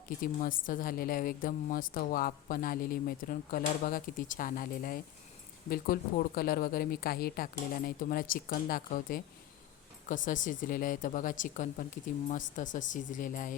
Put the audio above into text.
किती मस्त झालेलं आहे, एकदम मस्त वाफ पण आलेली मैत्रीण. कलर बघा किती छान आलेला आहे. बिलकुल फूड कलर वगैरे मी काही टाकलेला नाही. तुम्हाला चिकन दाखवते कसं शिजलेलं आहे. तर बघा, चिकन पण किती मस्त असं शिजलेलं आहे.